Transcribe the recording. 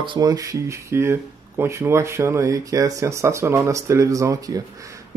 One X, que continuo achando aí que é sensacional nessa televisão aqui.